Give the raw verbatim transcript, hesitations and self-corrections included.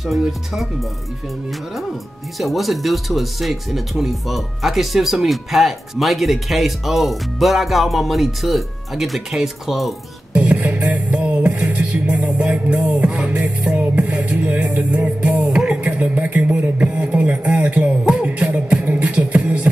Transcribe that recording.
Show me what you're talking about. You feel me? Hold on. He said, what's a deuce to a six in a twenty-four? I can ship so many packs. Might get a case. Oh, but I got all my money took. I get the case closed. At ball, I turn tissue when I wipe no. My neck fro, make my jeweler at the North Pole. Got the back end with a blindfold and eye closed. You try to pick and get your feelings.